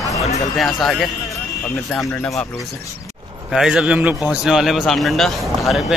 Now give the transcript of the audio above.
और निकलते हैं यहाँ से आगे और मिलते हैं आमडंडा में आप लोगों से। गाइस अभी हम लोग पहुँचने वाले हैं बस आमडंडा धारे पे।